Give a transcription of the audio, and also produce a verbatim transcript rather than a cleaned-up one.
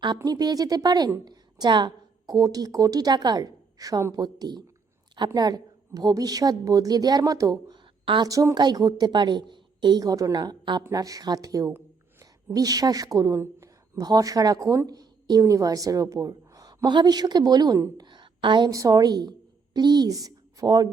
আপনি পেয়ে যেতে পারেন যা কোটি কোটি টাকার সম্পত্তি। আপনার ভবিষ্যৎ বদলে দেওয়ার মতো আচমকাই ঘটতে পারে এই ঘটনা আপনার সাথেও। বিশ্বাস করুন, ভরসা রাখুন ইউনিভার্সের ওপর। মহাবিশ্বকে বলুন, "I am sorry, please for."